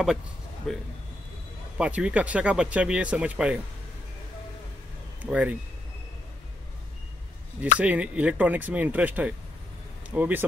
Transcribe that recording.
पांचवी कक्षा का बच्चा भी ये समझ पाएगा वायरिंग। जिसे इलेक्ट्रॉनिक्स में इंटरेस्ट है वो भी।